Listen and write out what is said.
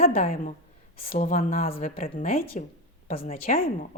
Згадаємо, слова назви предметів позначаємо.